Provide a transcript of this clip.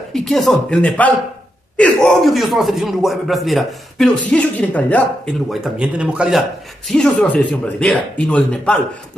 ¿Y quiénes son? ¿El Nepal? Es obvio que ellos son la selección brasileña, pero si ellos tienen calidad, en Uruguay también tenemos calidad. Si ellos son la selección brasileña y no el Nepal,